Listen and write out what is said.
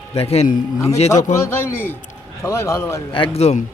দেখেন নিজে যখন সবাই থাকলি সবাই ভালোবাসবে। একদম।